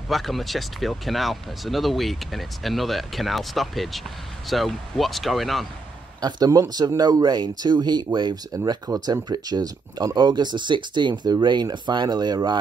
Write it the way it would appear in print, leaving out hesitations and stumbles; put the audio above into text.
Back on the Chesterfield Canal, it's another week and it's another canal stoppage. So what's going on? After months of no rain, two heat waves and record temperatures, on August the 16th the rain finally arrived.